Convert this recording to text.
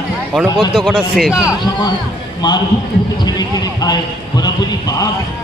অনবদ্য কটা সেভ। মার বুক হতে ছেলে কেড়ে খায় বরাবরই বাঘ।